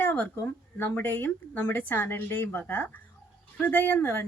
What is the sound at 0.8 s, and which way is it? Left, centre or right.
A woman's voice, left.